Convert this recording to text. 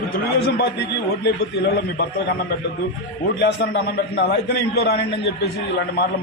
తెలుగుదేశం పార్టీకి ఓట్లు అయిపోతే ఇళ్లలో మీ భర్తలకు అన్నం పెట్టద్దు, ఓట్లు వేస్తానంటే అన్నం పెట్టండి, అలా అయితేనే ఇంట్లో రానండి అని చెప్పేసి ఇలాంటి మాటలు.